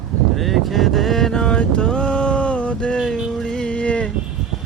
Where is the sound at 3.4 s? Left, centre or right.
Centre.